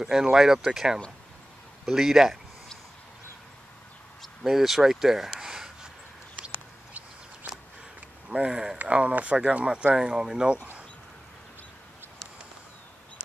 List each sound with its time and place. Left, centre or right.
0.0 s speech: centre
4.5 s speech: centre
6.4 s a sound: right
8.5 s speech: centre
8.7 s speech: right